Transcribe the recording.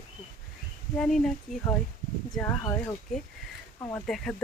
জানি না কি হয়, যা হয় ওকে, আমার দেখার।